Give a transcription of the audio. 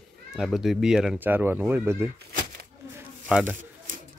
આ બધું બિયારણ ચારવાનું હોય બધું ફાડા.